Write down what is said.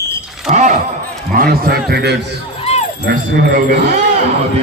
మానస traders Narasimha Rao గారు.